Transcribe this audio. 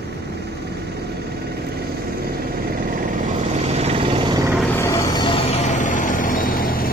(no speech)